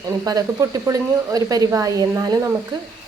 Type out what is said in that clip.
ഇനിയിപ്പോൾ അതൊക്കെ പൊട്ടിപ്പൊളിഞ്ഞ് ഒരു പരിവായി. എന്നാലും നമുക്ക്